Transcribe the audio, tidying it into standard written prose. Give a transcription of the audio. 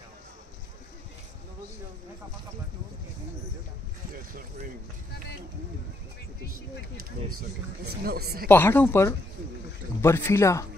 पहाड़ों पर बर्फीला।